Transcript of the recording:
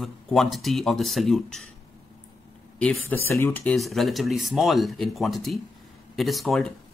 quantity of the solute. If the solute is relatively small in quantity, it is called